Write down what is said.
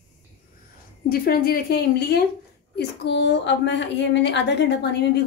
जी friends, ये देखें इमली है, इसको अब मैं ये मैंने आधा घंटा पानी में।